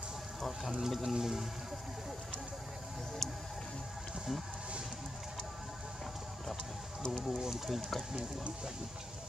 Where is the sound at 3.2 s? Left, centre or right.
Centre.